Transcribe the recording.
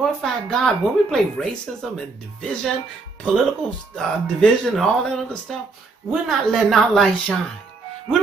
Glorify God. When we play racism and division, political division and all that other stuff, we're not letting our light shine. We're